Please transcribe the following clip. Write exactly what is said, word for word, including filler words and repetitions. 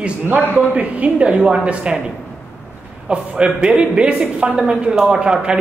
Is not going to hinder your understanding. A, a very basic fundamental law of our tradition.